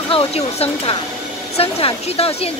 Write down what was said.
后就生产，生产去到现。